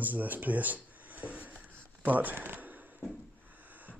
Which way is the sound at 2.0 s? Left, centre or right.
Right.